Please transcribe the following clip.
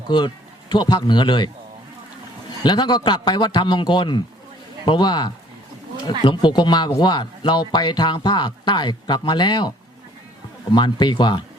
คือทั่วภาคเหนือเลย แล้วท่านก็กลับไปวัดธรรมมงคล เพราะว่า หลวงปู่กงมาบอกว่าเราไปทางภาคใต้กลับมาแล้ว ประมาณปีกว่า